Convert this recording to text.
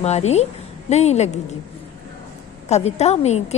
बीमारी नहीं लगेगी। कविता में।